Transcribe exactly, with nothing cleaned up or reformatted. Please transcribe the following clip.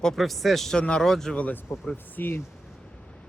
Попри все, що народжувалось, попри всі